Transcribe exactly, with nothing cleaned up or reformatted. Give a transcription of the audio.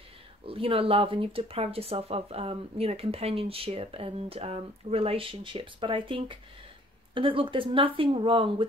you know, love, and you've deprived yourself of, um, you know, companionship and um, relationships. But I think, and look, there's nothing wrong with